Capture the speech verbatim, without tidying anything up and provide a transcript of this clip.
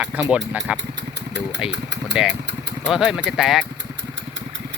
ข้างบนนะครับ ดูไอ้มดแดงเฮ้ยมันจะแตก